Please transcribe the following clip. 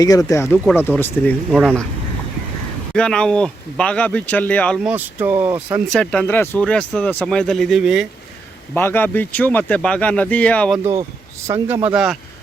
ಹೇಗಿರುತ್ತೆ ಅದು ಕೂಡ ತೋರಿಸ್ತೀನಿ, ನೋಡೋಣ. ಈಗ ನಾವು ಬಾಗಾ ಬೀಚಲ್ಲಿ ಆಲ್ಮೋಸ್ಟ್ ಸನ್ಸೆಟ್ ಅಂದರೆ ಸೂರ್ಯಾಸ್ತದ ಸಮಯದಲ್ಲಿ ಇದ್ದೀವಿ. ಬಾಗಾ ಬೀಚು ಮತ್ತು ಬಾಗಾ ನದಿಯ ಒಂದು ಸಂಗಮದ.